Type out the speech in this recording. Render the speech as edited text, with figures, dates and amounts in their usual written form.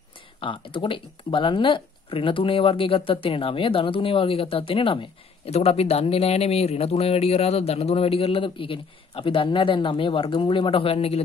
එතකොට බලන්න ඍණ 3 වර්ගය ගත්තත් එන්නේ 9, ධන 3 වර්ගය ගත්තත් එන්නේ 9. එතකොට අපි දන්නේ නෑනේ මේ ඍණ 3 වැඩි කරාද ධන 3 වැඩි කරලාද. ඒ කියන්නේ අපි දන්නේ නෑ දැන් 9 වර්ගමූලය මට හොයන්න කියලා.